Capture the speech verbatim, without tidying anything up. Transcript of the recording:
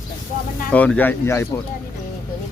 บ่มันนาน เออใหญ่ใหญ่โพด นี่ตัวนี้